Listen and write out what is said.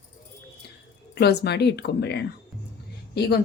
Close ಮಾಡಿ ಇಟ್ಕೊಂಬಿಡೋಣ. ಈಗ ಒಂದು.